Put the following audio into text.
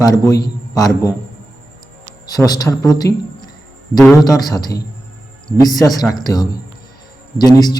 পারবই পারব। স্রষ্টার প্রতি দৃঢ়তার সাথে বিশ্বাস রাখতে হবে যে নিশ্চয়।